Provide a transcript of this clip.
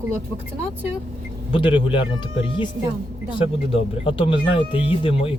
Колоть вакцинацію. Буде регулярно тепер їсти, все буде добре. А то ми, знаєте, їдемо і